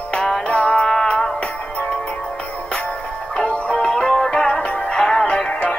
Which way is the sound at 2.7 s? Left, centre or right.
Left.